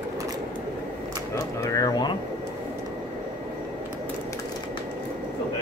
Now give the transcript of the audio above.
Oh, another arowana.